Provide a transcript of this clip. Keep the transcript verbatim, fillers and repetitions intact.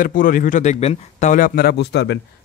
পুরো রিভিউটা দেখবেন, তাহলে আপনারা বুঝতে পারবেন।